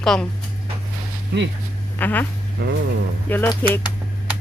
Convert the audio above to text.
กล่อง นี่ อ่ะฮะ Oh. Yellow cake.